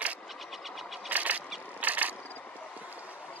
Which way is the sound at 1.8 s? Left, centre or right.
Right.